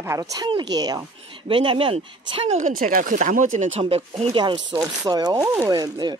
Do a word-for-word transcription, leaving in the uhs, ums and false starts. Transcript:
바로 창흑이에요. 왜냐면 창흑은 제가 그 나머지는 전부 공개할 수 없어요. 네.